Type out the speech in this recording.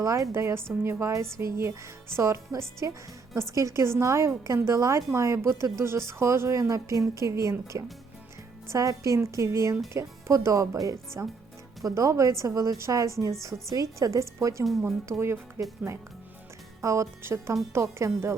Де я сумніваюсь в її сортності. Наскільки знаю, Candlelight має бути дуже схожою на Пінкі Вінкі. Це Пінкі Вінкі подобається. Подобаються величезні суцвіття, десь потім вмонтую в квітник. А от чи там то Candlelight,